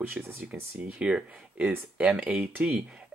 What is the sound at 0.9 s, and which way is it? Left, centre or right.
Speech, right.